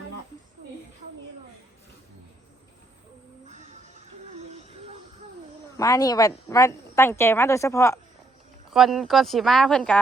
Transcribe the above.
มานี่ว่ามาตั้งใจมาโดยเฉพาะ ก่อนสิมาเพิ่นกะ